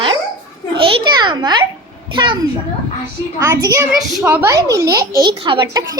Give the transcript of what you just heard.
আর এইটা আমার ঠাম্মা। আজকে আমরা সবাই মিলে এই খাবারটা।